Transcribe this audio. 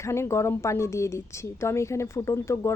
এখানে গরম পানি দিয়ে দিচ্ছি। তো আমি এখানে ফুটন্ত গরম